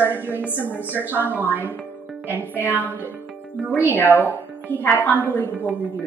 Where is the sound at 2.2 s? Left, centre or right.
Right.